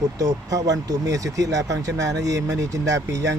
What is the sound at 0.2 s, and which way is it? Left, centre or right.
Speech, right.